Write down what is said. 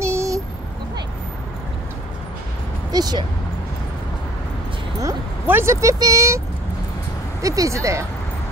Fisher. Huh? Where's the Fifi? Fifi's there.